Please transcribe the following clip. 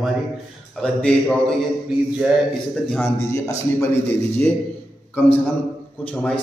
हमारी अगर देख रहा हो तो ये प्लीज़ जो है इसे पे ध्यान दीजिए, असलीपन ही दे दीजिए, कम से कम कुछ हमारी।